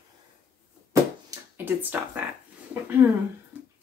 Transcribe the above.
I did stop that.